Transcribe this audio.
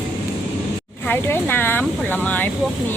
ท้ายด้วยน้ำผลไม้พวกนี้